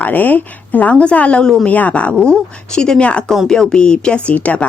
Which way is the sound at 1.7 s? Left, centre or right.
Left.